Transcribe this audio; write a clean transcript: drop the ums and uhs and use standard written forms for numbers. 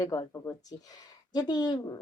গল্প করছি। যদি।